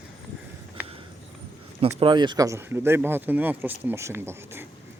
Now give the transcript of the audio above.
Насправді я ж кажу, людей багато нема, просто машин багато.